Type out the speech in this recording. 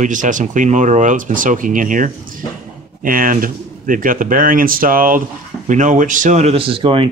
We just have some clean motor oil that's been soaking in here. And they've got the bearing installed. We know which cylinder this is going